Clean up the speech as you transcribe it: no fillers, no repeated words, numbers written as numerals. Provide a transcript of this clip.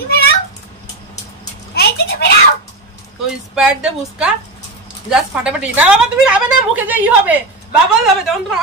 তো ইন্সপায়ার্ড দে ফুচকা জাস্ট ফাটাফাটি। না বাবা তুমি খাবে না, মুখে যে ই হবে বাবল হবে তখন তোমার।